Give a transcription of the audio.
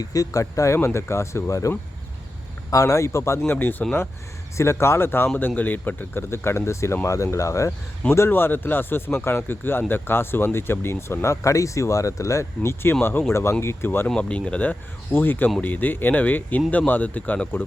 கட்டாயம் அந்த காசு வரும். ஆனால் இப்போ பார்த்தீங்க அப்படின்னு சொன்னால் சில கால தாமதங்கள் ஏற்பட்டிருக்கிறது கடந்த சில மாதங்களாக. முதல் வாரத்தில் அஸ்வெசும கணக்குக்கு அந்த காசு வந்துச்சு அப்படின்னு சொன்னால் கடைசி வாரத்தில் நிச்சயமாக உங்களோட வங்கிக்கு வரும் அப்படிங்கிறத ஊகிக்க முடியுது. எனவே இந்த மாதத்துக்கான